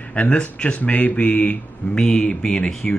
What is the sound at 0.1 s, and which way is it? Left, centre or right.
Speech, left.